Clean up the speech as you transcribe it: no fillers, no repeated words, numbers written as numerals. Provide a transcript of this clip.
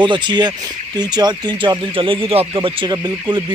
बहुत अच्छी है। 3-4 दिन चलेगी तो आपका बच्चे का बिल्कुल भी।